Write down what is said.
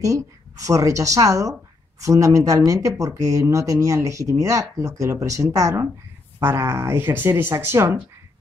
Fue rechazado fundamentalmente porque no tenían legitimidad los que lo presentaron para ejercer esa acción.